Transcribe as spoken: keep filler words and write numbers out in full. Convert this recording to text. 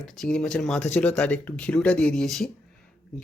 চিংড়ি মাছের মাথা ছিল, তার একটু ঘিলুটা দিয়ে দিয়েছি।